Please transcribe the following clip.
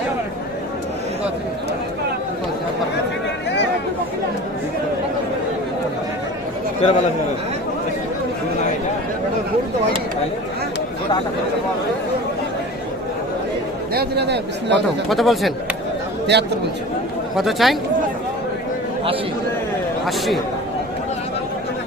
কত কত বলছেন? 73 বলছি। কত চাই? 80। 80।